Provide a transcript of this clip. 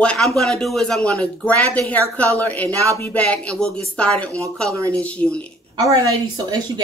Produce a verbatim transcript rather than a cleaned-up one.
What I'm gonna do is I'm gonna grab the hair color and I'll be back and we'll get started on coloring this unit. All right, ladies, so as you